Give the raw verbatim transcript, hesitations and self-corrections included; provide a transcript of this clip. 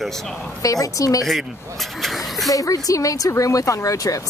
Favorite oh, teammate? Hayden. Favorite teammate to room with on road trips?